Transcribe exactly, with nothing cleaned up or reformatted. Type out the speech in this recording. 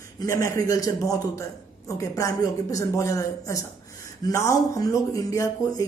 India में agriculture बहुत होता है, okay, primary occupation बहुत ज़्यादा है ऐसा। नाउ हम लोग इंडिया को एक।